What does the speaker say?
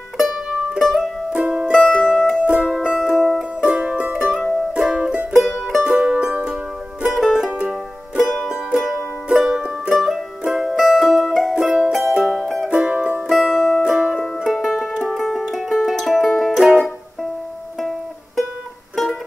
(no speech)